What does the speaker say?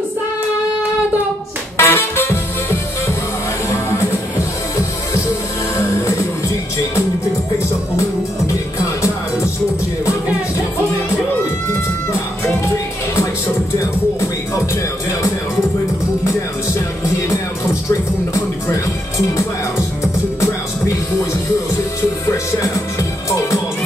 スタート。 Hey, yo, DJ, can you pick the pace up a little? I'm getting kinda tired of the slow jam. Peeps get by all day, lights up and down, Broadway, uptown, downtown, Brooklyn, the boogie down. The sound you hear now comes straight from the underground, through the clouds, to the crowds, big boys and girls hip to the fresh sounds. Oh,